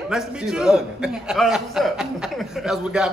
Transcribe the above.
Nice to meet you. She's a hugger. Yeah. Oh, that's what's up. That's what got